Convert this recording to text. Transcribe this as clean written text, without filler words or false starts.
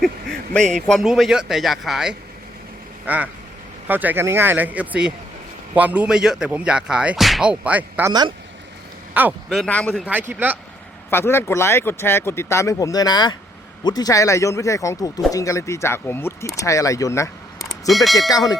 ไม่ความรู้ไม่เยอะแต่อยากขาย เข้าใจกันง่ายๆเลย FC ความรู้ไม่เยอะแต่ผมอยากขาย เอาไปตามนั้น เอาเดินทางมาถึงท้ายคลิปแล้ว ฝากทุกท่านกดไลค์ กดแชร์ กดติดตามให้ผมด้วยนะ วุฒิชัยอะไหล่ยนต์วิทยาของถูกถูกจริงการันตีจากผมวุฒิชัยอะไหล่ยนต์นะ 0879 1